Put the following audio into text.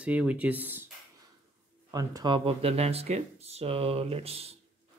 See, which is on top of the landscape. So let's.